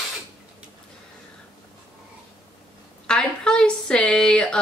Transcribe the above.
I'd probably say